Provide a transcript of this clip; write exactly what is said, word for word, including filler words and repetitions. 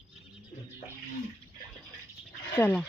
चला.